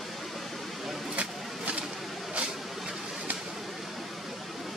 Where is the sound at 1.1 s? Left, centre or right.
Right.